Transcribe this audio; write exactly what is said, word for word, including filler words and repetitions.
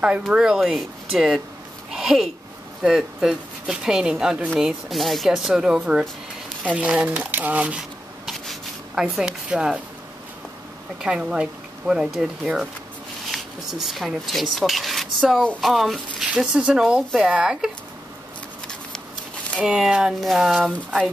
I really did hate the, the, the painting underneath, and I gessoed over it. And then um, I think that I kind of like what I did here. This is kind of tasteful. So um, this is an old bag, and um, I